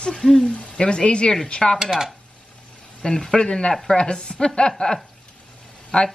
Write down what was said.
It was easier to chop it up than to put it in that press. I